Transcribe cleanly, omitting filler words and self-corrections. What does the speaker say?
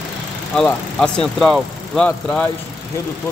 Olha lá, a central lá atrás, redutor.